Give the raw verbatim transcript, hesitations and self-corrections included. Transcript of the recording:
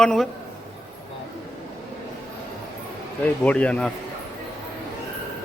હે. જય ભોળિયાનાથ.